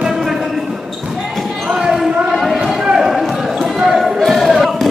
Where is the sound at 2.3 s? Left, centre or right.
Centre.